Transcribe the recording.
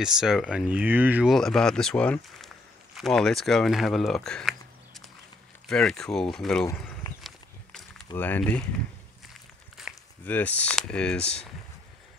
Is so unusual about this one? Well, let's go and have a look. Very cool little landy. This is